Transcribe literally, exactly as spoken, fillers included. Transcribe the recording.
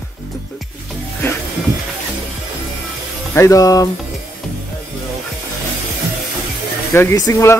Hi, Dom! Kagising mo lang.